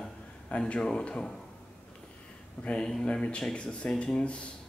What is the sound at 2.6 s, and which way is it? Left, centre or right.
A man's voice, centre.